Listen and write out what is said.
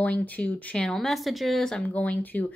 Going to channel messages. I'm going to